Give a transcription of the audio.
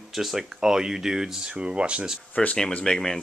Just like all you dudes who were watching this, first game was Mega Man.